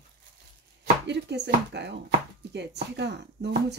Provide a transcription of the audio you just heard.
이렇게 쓰니까요, 이게 채가 너무